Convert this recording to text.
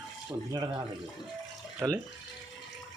কোন বিনাডাঙ্গা থেকে। তাহলে?